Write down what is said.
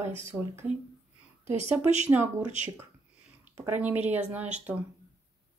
Солькой. То есть обычный огурчик. По крайней мере, я знаю, что